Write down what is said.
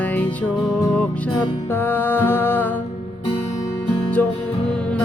โชคชะตา จง